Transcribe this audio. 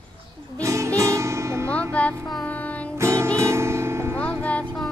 Beep beep, the mobile phone, beep beep, the mobile phone.